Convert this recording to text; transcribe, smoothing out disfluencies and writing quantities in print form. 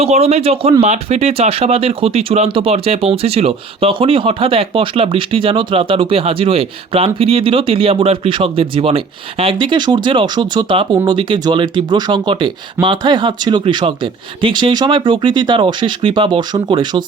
গরমে যখন মাঠ ফেটে চাষাবাদের ক্ষতি চূড়ান্ত পর্যায়ে পৌঁছেছিল, তখনই হঠাৎ এক পশলা বৃষ্টি যেন ত্রাতারূপে হাজির হয়ে প্রাণ ফিরিয়ে দিল তেলিয়ামুড়ার কৃষকদের জীবনে। একদিকে সূর্যের অসহ্য তাপ, অন্যদিকে জলের তীব্র সংকটে মাথায় হাত ছিল কৃষকদের। ঠিক সেই সময় প্রকৃতি তার অশেষ কৃপা বর্ষণ করে।